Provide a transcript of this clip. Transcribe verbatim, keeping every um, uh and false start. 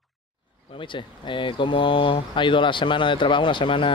Bueno, Miche, eh, ¿cómo ha ido la semana de trabajo? Una semana